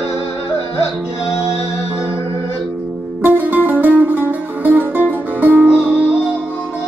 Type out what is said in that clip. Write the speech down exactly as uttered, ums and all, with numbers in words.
Gel.